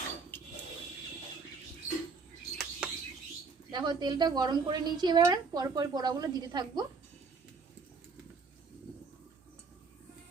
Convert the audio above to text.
দেখো তেলটা গরম করে নিয়েছি, এবার পরপর বড়াগুলো দিতে থাকবো।